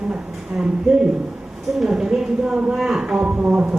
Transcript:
จังหวัดสงครามขึ้น ซึ่งเราจะเรียกย่อว่าอพส.